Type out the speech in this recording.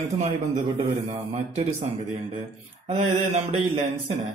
ഇതുമായി ബന്ധപ്പെട്ട് വരുന്ന മറ്റൊരു സംഗതിയുണ്ട്. അതായത് നമ്മുടെ ഈ ലെൻസിനെ